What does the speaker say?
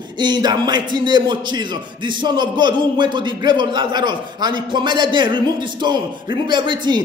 In the mighty name of Jesus, the Son of God who went to the grave of Lazarus and he commanded them, remove the stone, remove everything.